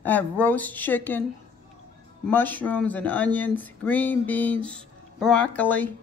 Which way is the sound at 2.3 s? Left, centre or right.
Centre.